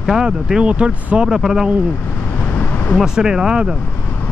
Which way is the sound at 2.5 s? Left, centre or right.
Left.